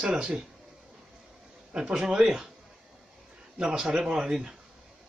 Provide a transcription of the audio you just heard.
Hacer así. El próximo día la pasaré por harina.